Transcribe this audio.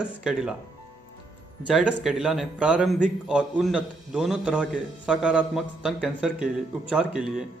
कैडिला। जायडस कैडिला ने प्रारंभिक और उन्नत दोनों तरह के सकारात्मक स्तन कैंसर के उपचार के लिए।